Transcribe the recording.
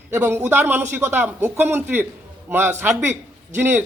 এবং উদার মানসিকতা মুখ্যমন্ত্রীর সার্বিক যিনি।